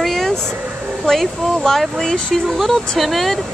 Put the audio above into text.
Curious, playful, lively. She's a little timid.